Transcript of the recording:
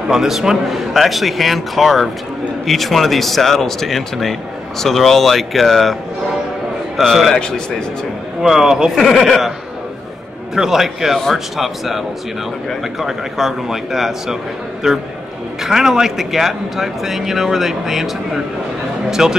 On this one, I actually hand carved each one of these saddles to intonate, so they're all like. So it actually stays in tune. Well, hopefully, yeah. They're like archtop saddles, you know. Okay. I carved them like that, so they're kind of like the Gatton type thing, you know, where they're tilted.